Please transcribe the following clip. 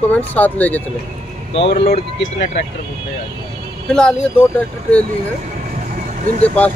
Document साथ लेके चले। तो ओवरलोड के कितने ट्रैक्टर पकड़े आज? फिलहाल ये 2 ट्रैक्टर ट्रेली है जिनके पास।